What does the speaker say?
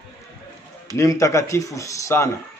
Ni mtakatifu sana.